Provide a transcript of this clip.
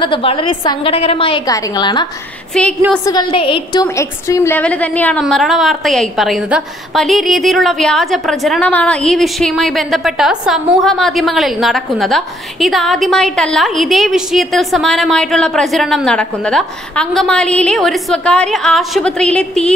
വളരെ സങ്കടകരമായ കാര്യങ്ങളാണ്. ഫേക്ക് ന്യൂസുകളുടെ ഏറ്റവും എക്സ്ട്രീം ലെവൽ തന്നെയാണ് മരണവാർത്തയായി പറയുന്നത്. വലിയ രീതിയിലുള്ള വ്യാജ പ്രചരണമാണ് ഈ വിഷയവുമായി ബന്ധപ്പെട്ട് സമൂഹ മാധ്യമങ്ങളിൽ നടക്കുന്നത്. ഇതാദ്യമായിട്ടല്ല ഇതേ വിഷയത്തിൽ സമാനമായിട്ടുള്ള പ്രചരണം നടക്കുന്നത്. അങ്കമാലിയിലെ ഒരു സ്വകാര്യ ആശുപത്രിയിലെ തീ